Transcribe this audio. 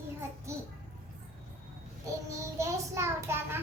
होती. तिने रेस लावताना.